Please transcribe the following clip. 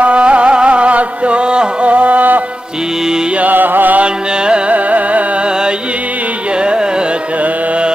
Siyahane.